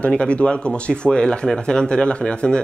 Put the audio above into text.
Tónica habitual, como sí fue en la generación anterior, la generación